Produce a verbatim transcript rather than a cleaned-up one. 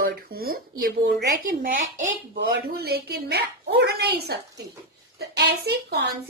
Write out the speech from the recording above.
हूं, ये बोल रहा है कि मैं एक बर्ड हूं लेकिन मैं उड़ नहीं सकती। तो ऐसी कौन